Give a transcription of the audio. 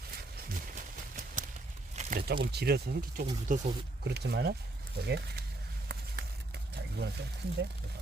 근데 조금 지려서 흙이 조금 묻어서 그렇지만은 여기, 자, 이거는 좀 큰데.